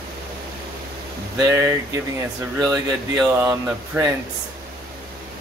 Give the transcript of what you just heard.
They're giving us a really good deal on the prints.